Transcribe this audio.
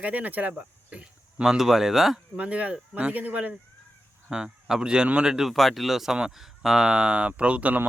నాకైతే నచ్చలేబ్బా. మందు బాగాలేదా? మందు కాదు, మందుకి ఎందుకు బాగాలేదు? అప్పుడు జగన్మోహన్ రెడ్డి పార్టీలో ప్రభుత్వంలో.